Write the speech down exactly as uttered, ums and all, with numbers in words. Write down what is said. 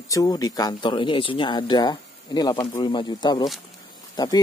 Ecu di kantor ini ecunya ada. Ini delapan puluh lima juta bro. Tapi